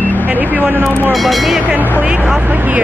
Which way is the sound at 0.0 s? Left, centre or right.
Left.